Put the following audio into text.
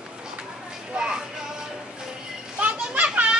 Yeah.